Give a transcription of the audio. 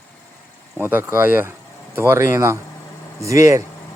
Отака є тварина. Звір.